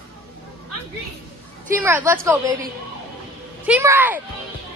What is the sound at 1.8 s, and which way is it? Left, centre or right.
Speech, centre.